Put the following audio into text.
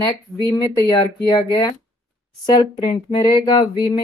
नेक we में तैयार किया गया है, सेल्फ प्रिंट में रहेगा, वी में।